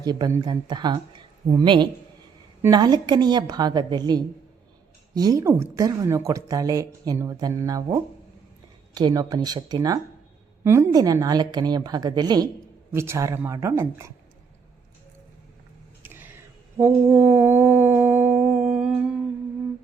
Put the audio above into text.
ಬಂದಂತಹ ಉಮೆ ನಾಲ್ಕನೆಯ ಭಾಗದಲ್ಲಿ ಏನು ಉತ್ತರವನ್ನು ಕೊಡ್ತಾಳೆ ಎನ್ನುವುದನ್ನು ನಾವು ಕೇನೋಪನಿಷತ್ತಿನ ಮುಂದಿನ ನಾಲ್ಕನೆಯ ಭಾಗದಲ್ಲಿ ವಿಚಾರ ಮಾಡೋಣಂತೆ. ಓಂ.